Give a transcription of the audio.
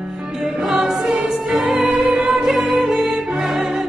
Give us this day our daily bread.